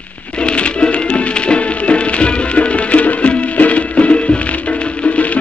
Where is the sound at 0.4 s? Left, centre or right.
Left.